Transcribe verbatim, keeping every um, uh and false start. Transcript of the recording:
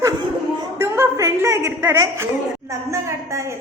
ತುಂಬಾ ಫ್ರೆಂಡ್ಲಿ ಆಗಿರ್ತಾರೆ, ನಗ್ನಗಾಡ್ತಾ.